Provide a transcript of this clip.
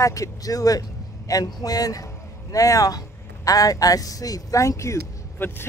I could do it, and when now I see. Thank you for